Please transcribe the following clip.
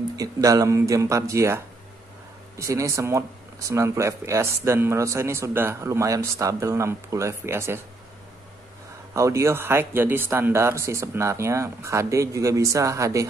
Dalam game PUBG ya. Di sini smooth 90 fps dan menurut saya ini sudah lumayan stabil 60 fps ya. Audio high jadi standar sih sebenarnya, HD juga bisa, HD.